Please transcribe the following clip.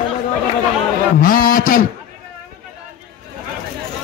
हाँ चल।